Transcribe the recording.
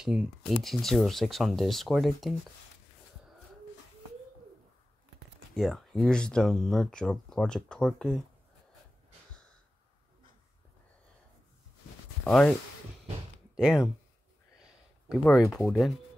1806 on Discord, I think. Yeah, here's the merch of Project Torque. Alright. Damn. People already pulled in.